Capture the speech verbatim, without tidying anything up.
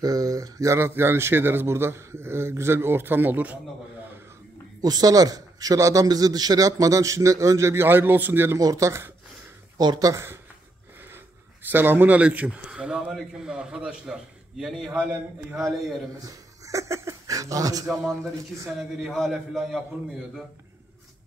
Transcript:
Ee, yarat yani şey deriz burada. Ee, güzel bir ortam olur. Ustalar, şöyle adam bizi dışarıya atmadan şimdi önce bir hayırlı olsun diyelim ortak. Ortak. Selamun aleyküm. Selamünaleyküm arkadaşlar. Yeni ihale, ihale yerimiz. Uzun bir zamandır, iki senedir ihale falan yapılmıyordu.